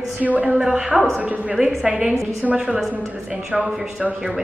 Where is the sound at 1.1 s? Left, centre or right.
Right.